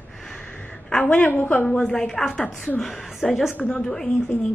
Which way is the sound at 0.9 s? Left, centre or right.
Left.